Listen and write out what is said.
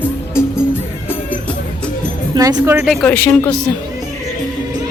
Nice করে decoration করছে।